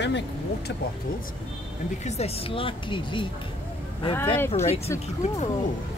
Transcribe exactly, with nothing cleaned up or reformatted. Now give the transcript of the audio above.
Ceramic water bottles, and because they slightly leak, they Ah, it keeps it evaporate and keep it cool. cool.